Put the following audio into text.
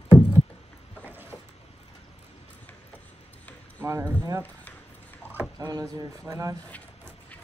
Line everything up. Someone knows your fillet knife.